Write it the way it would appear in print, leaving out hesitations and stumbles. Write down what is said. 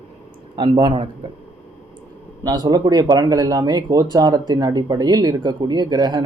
அன்பான வணக்கங்கள். நான் சொல்லக்கூடிய பலன்கள் எல்லாமே கோச்சாரத்தின் அடிப்படையில் இருக்கக்கூடிய கிரக